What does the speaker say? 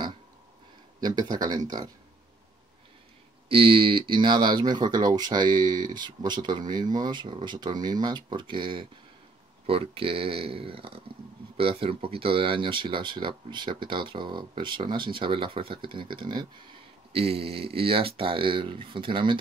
Ya empieza a calentar. Y nada, es mejor que lo usáis vosotros mismos o vosotros mismas porque puede hacer un poquito de daño si aprieta a otra persona sin saber la fuerza que tiene que tener. Y ya está, el funcionamiento.